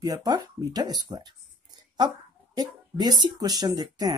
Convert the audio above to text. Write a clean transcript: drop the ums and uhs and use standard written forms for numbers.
Per metre square. अब एक basic question देखते हैं।